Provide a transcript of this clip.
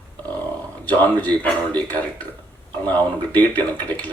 John Vijay பண்ண வேண்டிய character. ஆனால் அவனுக்கு டேட் எனக்கு கிடைக்கல.